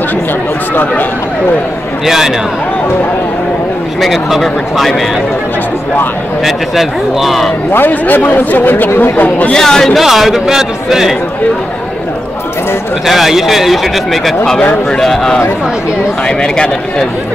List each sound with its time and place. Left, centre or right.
2.0 s a man's voice: centre
4.0 s speech: centre
6.4 s speech: centre
7.7 s speech: left
9.5 s speech: centre
9.9 s speech: centre
13.0 s speech: centre
14.6 s speech: left
15.0 s speech: centre